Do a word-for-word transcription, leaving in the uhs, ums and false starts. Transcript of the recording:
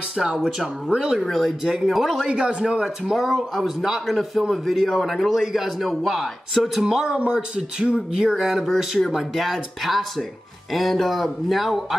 Style, which I'm really, really digging. I want to let you guys know that tomorrow I was not going to film a video, and I'm going to let you guys know why. So tomorrow marks the two-year anniversary of my dad's passing. And uh, now I